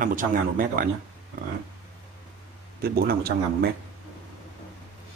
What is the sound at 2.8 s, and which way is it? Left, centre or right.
Speech, right.